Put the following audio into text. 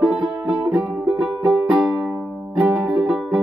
(no speech)